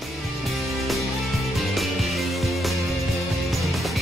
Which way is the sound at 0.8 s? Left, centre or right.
Centre.